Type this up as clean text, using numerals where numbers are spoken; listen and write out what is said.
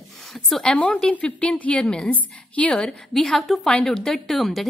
So amount in 15th year means here we have to find out the term, that